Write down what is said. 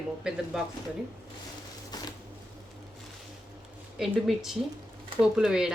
పెద్ద బాక్స్తోని. ఎండుమిర్చి పోపులో వేయడానికి.